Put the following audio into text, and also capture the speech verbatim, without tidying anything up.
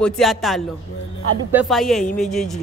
Tíátà lọ. Adúpẹ́ fáyé ẹ̀yin méjèèjì.